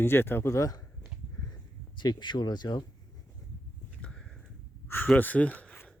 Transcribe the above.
Birinci etabı da çekmiş olacağım. Şurası.